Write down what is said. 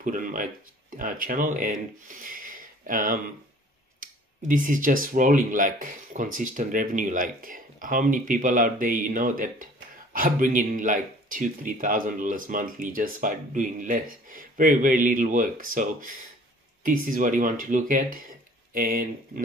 put on my channel, and this is just rolling like consistent revenue. Like how many people out there, you know, that are bringing like $2,000-$3,000 monthly just by doing less, very, very little work. So this is what you want to look at. And